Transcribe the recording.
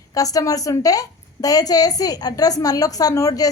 Customers ఉంటే దయచేసి address మళ్ళీ ఒకసారి నోట్.